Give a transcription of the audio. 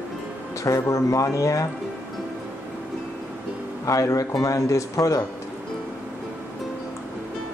Travelmania. I recommend this product.